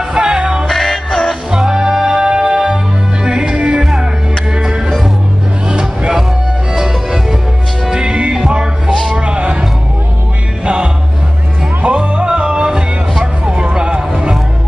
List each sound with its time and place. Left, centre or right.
0.1 s music: centre
0.7 s music: centre
1.5 s music: centre
7.9 s music: right